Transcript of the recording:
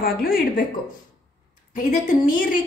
ಯಾವಾಗಲೂ ಇಡಬೇಕು. ಇದಕ್ಕೆ ನೀರು.